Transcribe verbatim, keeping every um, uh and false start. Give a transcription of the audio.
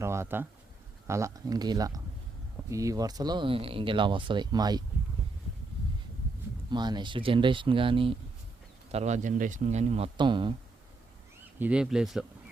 తర్వాత అలా ఇంక ఇలా ఈ వరుసలో ఇంక ఇలా వస్తుంది మాయి. మా నెక్స్ట్ జనరేషన్ కానీ తర్వాత జనరేషన్ కానీ మొత్తం ఇదే ప్లేస్లో.